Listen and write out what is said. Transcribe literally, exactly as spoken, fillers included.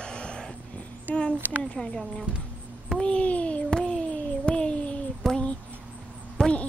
No, I'm just gonna try and jump now. Wee, wee, wee, boing, boing.